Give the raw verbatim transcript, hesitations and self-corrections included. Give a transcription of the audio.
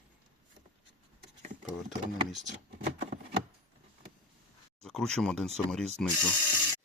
Повертаємо на місце. Закручуємо один саморіз знизу.